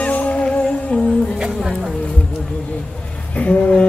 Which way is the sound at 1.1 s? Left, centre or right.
Centre.